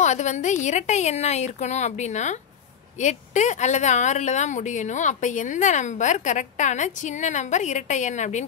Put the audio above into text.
அது வந்து இரட்டை எண்ணா இருக்கணும் அப்படின்னா 8 அல்லது 6ல தான் முடியணும். அப்போ எந்த நம்பர் கரெக்டான சின்ன நம்பர் இரட்டை எண் அப்படின்னு.